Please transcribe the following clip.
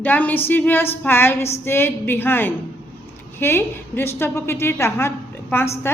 The mischievous five stayed behind. সেই দুষ্ট প্ৰকৃতিৰ তাহাঁত পাঁচটাই।